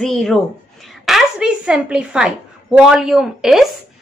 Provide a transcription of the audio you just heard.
0. As we simplify, volume is